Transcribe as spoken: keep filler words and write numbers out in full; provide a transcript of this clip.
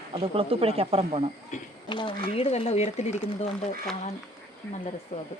അത് കുളത്തൂപ്പുഴയ്ക്ക് അപ്പുറം പോകണം. അല്ല, വീട് വല്ല ഉയരത്തിലിരിക്കുന്നത് കൊണ്ട് കാണാൻ നല്ല രസമാണ് അത്.